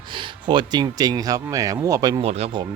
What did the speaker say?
โหดจริง ๆ ครับแหมมั่วไปหมดครับผม